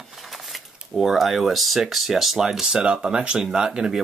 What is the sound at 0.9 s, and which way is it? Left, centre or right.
Speech, centre.